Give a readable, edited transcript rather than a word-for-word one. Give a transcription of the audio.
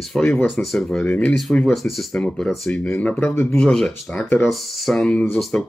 Swoje własne serwery, mieli swój własny system operacyjny, naprawdę duża rzecz, tak? Teraz Sun został